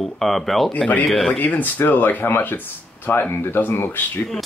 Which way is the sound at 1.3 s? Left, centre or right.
Left.